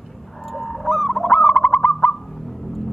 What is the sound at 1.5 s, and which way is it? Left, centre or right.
Bird, left.